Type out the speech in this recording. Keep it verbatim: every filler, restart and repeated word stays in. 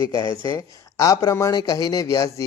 કહે છે, આ પ્રમાણે કહીને વ્યાસજી.